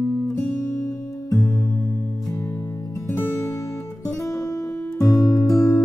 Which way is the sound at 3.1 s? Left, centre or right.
Left.